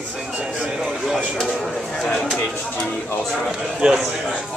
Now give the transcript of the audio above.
Is that HD Ultra? Yes.